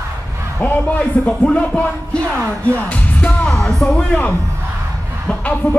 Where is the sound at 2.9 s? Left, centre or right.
Centre.